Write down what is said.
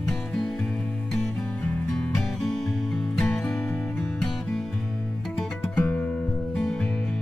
(no speech)